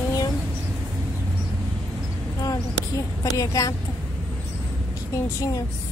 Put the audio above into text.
Olha aqui, variegata. Que lindinhas.